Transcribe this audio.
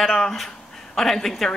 I don't think there